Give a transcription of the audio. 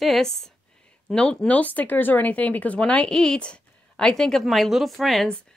this. No stickers or anything, because when I eat, I think of my little friends.